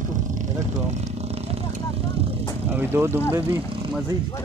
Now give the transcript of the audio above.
रखो। अभी दो दुम्बे भी मजीद।